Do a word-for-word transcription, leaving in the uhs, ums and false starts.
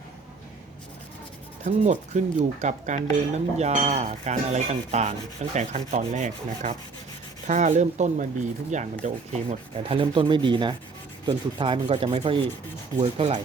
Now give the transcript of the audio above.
ทั้งหมดขึ้นอยู่กับการเดินน้ำยาการอะไรต่างๆ ตั้งแต่ขั้นตอนแรกนะครับ ถ้าเริ่มต้นมาดีทุกอย่างมันจะโอเคหมด แต่ถ้าเริ่มต้นไม่ดีนะ จนสุดท้ายมันก็จะไม่ค่อย work เท่าไหร่